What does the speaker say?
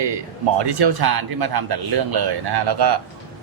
หมอที่เชี่ยวชาญที่มาทำแต่ละเรื่องเลยนะฮะแล้วก็